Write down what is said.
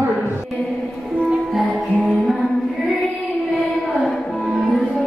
That dream I'm dreaming.